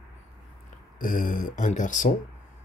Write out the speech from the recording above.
Un garçon.